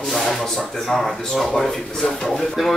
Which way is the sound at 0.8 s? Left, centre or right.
Centre.